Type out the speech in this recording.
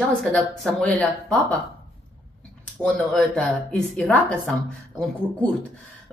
Когда Самуэля папа, он это из Ирака сам, он курд.